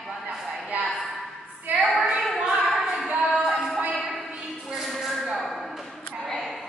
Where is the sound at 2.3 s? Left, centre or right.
Centre.